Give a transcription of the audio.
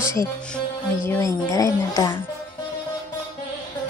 അയ്യോ, ഭയങ്കരമായിരുന്നു കേട്ടാ.